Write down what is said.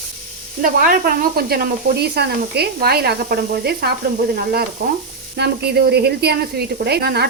இந்த வாழைப்பழமும் கொஞ்சம் நம்ம பொடிசாக நமக்கு வாயில் அகப்படும் போது சாப்பிடும்போது நல்லாயிருக்கும். நமக்கு இது ஒரு ஹெல்த்தியான ஸ்வீட்டு கூட. நான்.